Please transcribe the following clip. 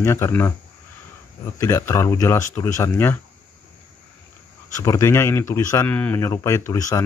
Karena tidak terlalu jelas tulisannya. Sepertinya ini tulisan menyerupai tulisan.